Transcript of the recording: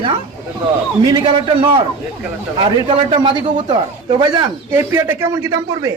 না? মিলি কালারটা নর আর রেড কালারটা মাদি কবুতর। তো ভাইজান, এই পেয়ারটা কেমন কি দাম পড়বে?